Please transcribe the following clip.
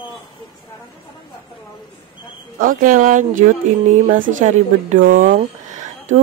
Oke, lanjut, ini masih cari bedong. Tuh.